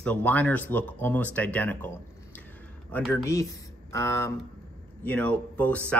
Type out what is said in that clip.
The liners look almost identical. Underneath, you know, both